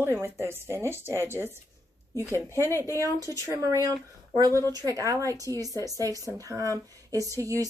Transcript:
And with those finished edges, you can pin it down to trim around, or a little trick I like to use that saves some time is to use